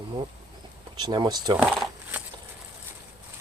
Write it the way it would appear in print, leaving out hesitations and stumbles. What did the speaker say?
Тому почнемо з цього.